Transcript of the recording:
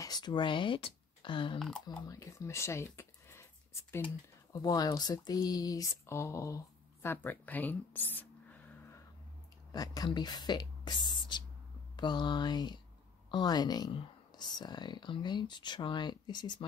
Best Red. I might give them a shake. It's been a while. So these are fabric paints that can be fixed by ironing. So I'm going to try, this is my